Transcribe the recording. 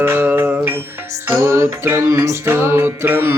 స్తోత్రం స్తోత్రం.